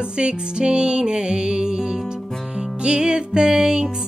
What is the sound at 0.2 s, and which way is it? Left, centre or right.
Music, right.